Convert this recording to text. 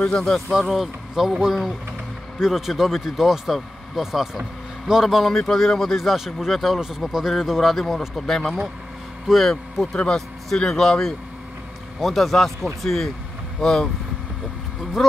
Priznam da je stvarno za ovu godinu Pirot će dobiti dosta, dosta asfalta. Normalno mi planiramo da iz našeg budžeta ono što smo planirali da uradimo, ono što nemamo, tu je put prema Svinjoj glavi, onda Zaskovci, vrlo